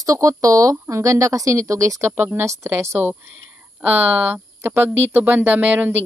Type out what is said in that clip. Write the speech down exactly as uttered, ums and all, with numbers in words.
Gusto ko to. Ang ganda kasi nito guys kapag na-stress. So, uh, kapag dito banda meron ding